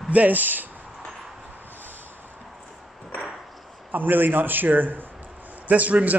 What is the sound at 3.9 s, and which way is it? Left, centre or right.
A man's voice, right.